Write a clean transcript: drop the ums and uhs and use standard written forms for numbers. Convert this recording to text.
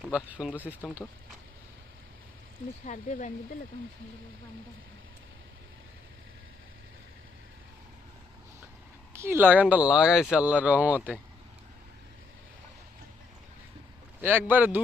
বাহ, সুন্দর সিস্টেম তো। সার দিয়ে বাঁধে দিলে তখন সুন্দরভাবে বান্ধা। কি লাগানটা লাগাইছে আল্লাহর রহমতে, একবারে।